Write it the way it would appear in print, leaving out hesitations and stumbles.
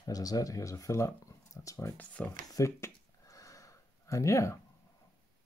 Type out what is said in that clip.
As I said, here's a filler. That's why it's so thick. And yeah.